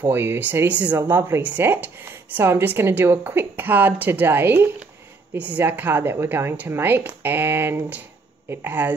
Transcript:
For you. So this is a lovely set. So I'm just going to do a quick card today. This is our card that we're going to make, and it has